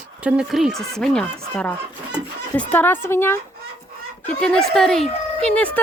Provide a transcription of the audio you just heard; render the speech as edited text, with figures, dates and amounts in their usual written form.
Це не криль, це свиня стара. Ти стара свиня? Чи ти не старий? Ти не старий.